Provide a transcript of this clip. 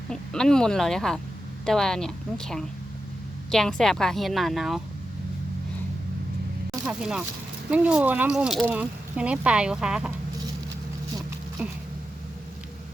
มันมุนแล้วเลยค่ะ แต่ว่าเนี่ยมันแข็ง แกงแสบค่ะเห็ดหนาหนาว ค่ะพี่น้อง มันอยู่น้ำอุ่มๆอยู่ในป่าอยู่ค่ะ เนี่ย